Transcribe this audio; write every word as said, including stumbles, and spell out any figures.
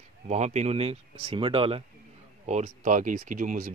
वहाँ पे इन्होंने सीमेंट डाला है और ताकि इसकी जो।